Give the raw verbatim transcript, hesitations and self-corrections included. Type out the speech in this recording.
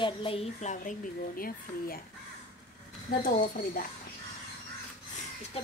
ആയിട്ടുള്ള ഈ flowering begonia free ആണ്. ഇന്നത്തെ ഓഫർ ഇതാ. ഇഷ്ട.